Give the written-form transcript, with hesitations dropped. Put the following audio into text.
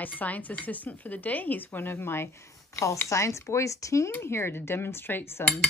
Science assistant for the day. He's one of my Pol Science Boys team here to demonstrate some